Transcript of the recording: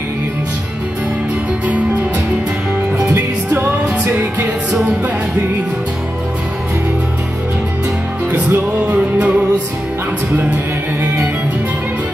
Now please don't take it so badly, 'cause Lord knows I'm to blame.